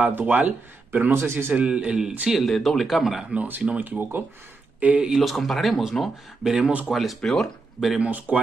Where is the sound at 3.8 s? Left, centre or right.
Right.